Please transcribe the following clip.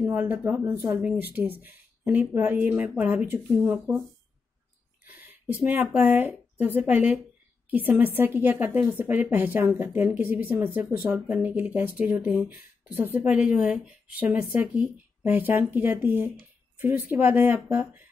Involve the problem solving stage, यानी ये मैं पढ़ा भी चुकी हूँ आपको। इसमें आपका है सबसे पहले कि समस्या की क्या करते हैं, सबसे पहले पहचान करते हैं, यानी किसी भी समस्या को सॉल्व करने के लिए क्या स्टेज होते हैं। तो सबसे पहले जो है समस्या की पहचान की जाती है। फिर उसके बाद है आपका।